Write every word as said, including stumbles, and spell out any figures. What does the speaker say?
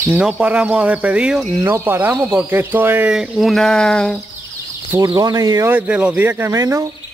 No paramos de pedido, no paramos porque esto es una furgones y hoy de los días que menos.